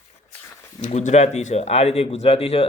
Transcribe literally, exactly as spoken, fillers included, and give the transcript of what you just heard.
ગુજરાતી છે. આ રીતે ગુજરાતી છે.